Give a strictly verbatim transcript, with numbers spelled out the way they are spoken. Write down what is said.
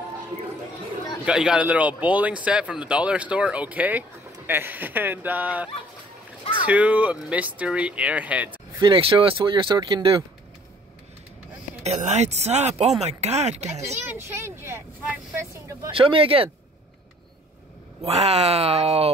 You got, you got a little bowling set from the dollar store, okay? And uh, two mystery airheads. Phoenix, show us what your sword can do. Okay. It lights up. Oh my God, guys. I can even change it by pressing the button. Show me again. Wow.